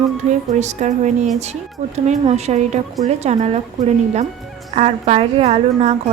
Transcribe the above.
মুখ ধুয়ে পরিষ্কার হয়ে নিয়েছি। প্রথমেই মশারিটা খুলে জানালা খুলে নিলাম। আর বাইরে আলো না।